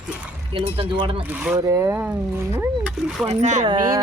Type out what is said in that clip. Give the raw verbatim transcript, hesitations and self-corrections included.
எழுபத்தஞ்சு ஓடணும். ஒரு என்ன இப்படி பண்ற? மீன்.